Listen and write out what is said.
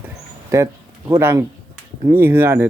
แต่หูดังมีเหื่อนี่